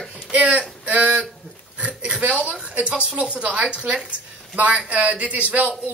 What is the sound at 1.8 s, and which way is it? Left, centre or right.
Speech, right.